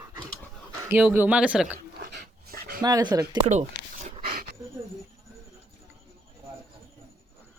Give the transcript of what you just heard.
घेऊ घेऊ, मागे सरक, मागे सरक तिकडं हो.